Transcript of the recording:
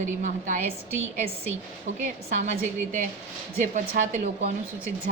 હતા, ST, SC, okay, સામાજિક રીતે જે પછાત લોકો, અનુસૂચિત.